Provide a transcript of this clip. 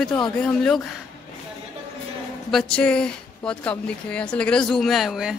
तो आ गए हम लोग। बच्चे बहुत कम दिख रहे हैं, ऐसा लग रहा है जू में आए हुए हैं।